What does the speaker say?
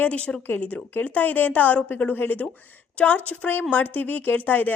ನ್ಯಾಯಾಧೀಶರು ಕೇಳಿದ್ರು. ಕೇಳ್ತಾ ಇದೆ ಅಂತ ಆರೋಪಿಗಳು ಹೇಳಿದ್ರು. ಚಾರ್ಜ್ ಫ್ರೇಮ್ ಮಾಡ್ತೀವಿ, ಕೇಳ್ತಾ ಇದೆ.